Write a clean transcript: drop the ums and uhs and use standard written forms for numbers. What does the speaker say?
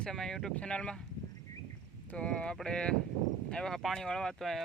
છે મારી યુટ્યુબ ચેનલમાં. તો આપણે આવ્યા પાણી વાળવા, તો.